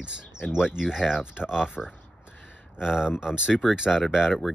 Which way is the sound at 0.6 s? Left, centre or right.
Centre.